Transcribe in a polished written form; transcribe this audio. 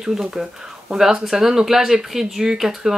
Tout, donc on verra ce que ça donne. Donc là j'ai pris du 80.